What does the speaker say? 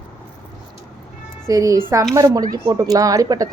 சரி, சம்மர் முடிஞ்சு போட்டுக்கலாம். ஆடிப்பட்டத்தை.